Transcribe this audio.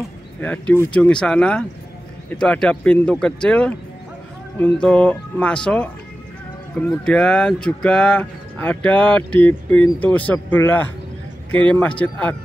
Ya, di ujung sana itu ada pintu kecil untuk masuk. Kemudian juga ada di pintu sebelah kiri Masjid.